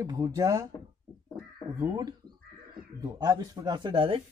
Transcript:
भुजा √2। आप इस प्रकार से डायरेक्ट।